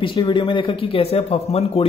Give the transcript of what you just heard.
पिछली वीडियो में देखा कि कैसे आप हफमन कोडिंग।